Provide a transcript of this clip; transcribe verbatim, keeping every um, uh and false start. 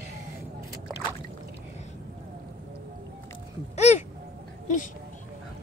Ih.